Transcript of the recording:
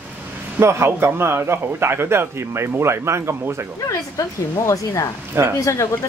不過口感啊都好大，佢都有甜味，冇泥鯭咁好食喎。因為你食咗甜嗰個先啊，你變相就覺得。